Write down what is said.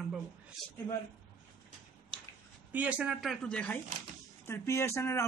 পাবো। এবার পিএসএনআরটা একটু দেখাই। তাহলে পিএসএনআর।